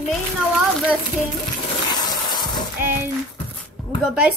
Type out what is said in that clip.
Me, Noah versus him, and we got base.